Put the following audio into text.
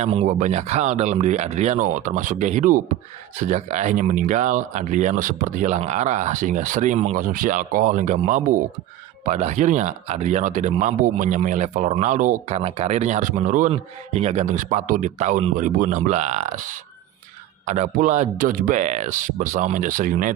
Mengubah banyak hal dalam diri Adriano, termasuk gaya hidup. Sejak ayahnya meninggal, Adriano seperti hilang arah sehingga sering mengkonsumsi alkohol hingga mabuk. Pada akhirnya, Adriano tidak mampu menyamai level Ronaldo karena karirnya harus menurun hingga gantung sepatu di tahun 2016. Ada pula George Best bersama Manchester United.